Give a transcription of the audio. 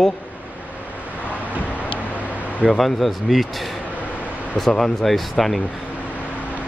The Avanza is neat. This Avanza is stunning.